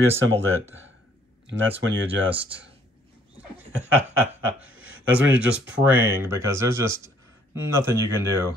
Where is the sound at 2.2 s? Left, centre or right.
Centre.